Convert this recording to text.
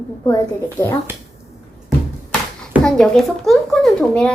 보여드릴게요. 전 여기서 꿈꾸는 도미라.